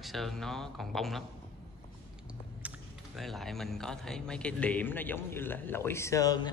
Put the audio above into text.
Sơn nó còn bông lắm. Với lại mình có thấy mấy cái điểm nó giống như là lỗi sơn á.